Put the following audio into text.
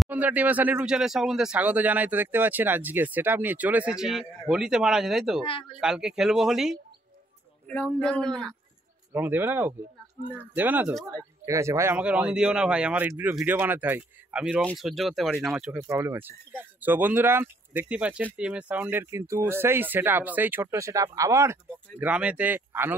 বন্ধুরা, TMS YouTube চ্যানেলে সকল বন্ধুদের স্বাগত জানাই। তো দেখতে পাচ্ছেন আজকে সেট নিয়ে চলে এসেছি। হোলিতে ভাড়া আছে, তাই তো? কালকে খেলবো হোলি। রং দেবো না। রং দেবে না কাউকে? দেবে না তো? ঠিক আছে ভাই, আমাকে রং দিও না ভাই, আমার ভিডিও বানাতে হয়, আমি রং সহ্য করতে পারি না, আমার চোখে প্রবলেম আছে। সো বন্ধুরা দেখতেই পাচ্ছেন টিএমএস সাউন্ডের কিন্তু সেই সেট আপ, সেই ছোট্ট সেট আপ আবার গ্রামেতে আনন্দ।